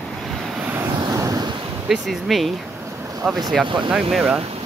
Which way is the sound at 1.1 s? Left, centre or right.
Right.